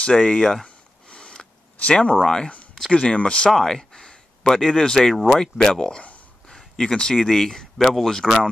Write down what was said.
A samurai, excuse me, a Maasai, but it is a right bevel. You can see the bevel is ground.